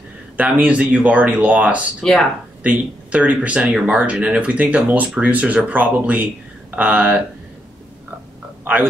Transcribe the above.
That means that you've already lost the 30% of your margin. And if we think that most producers are probably, I would